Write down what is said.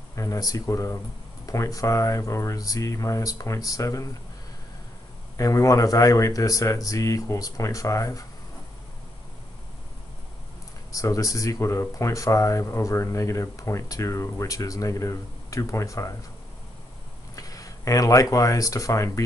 And that's equal to 0.5 over z minus 0.7. And we want to evaluate this at z equals 0.5. So this is equal to 0.5 over negative 0.2, which is negative 2.5. And likewise, to find b.